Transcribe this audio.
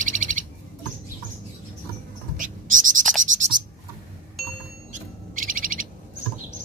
(no speech)